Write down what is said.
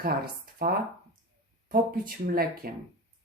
Lekarstwa popić mlekiem.